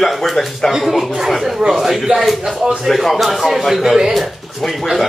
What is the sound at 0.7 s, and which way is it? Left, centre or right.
A man's voice, centre.